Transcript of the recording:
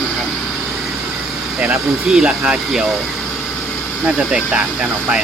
นะครับ แต่ละพื้นที่ราคาเกี่ยว น่าจะแตกต่างกันออกไป